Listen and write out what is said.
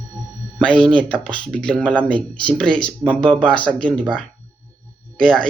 Mainit tapos biglang malamig. Siyempre mababasag yun, di ba? Kaya.